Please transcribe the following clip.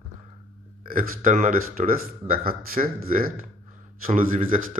External storage দেখাচ্ছে যে 16 GB.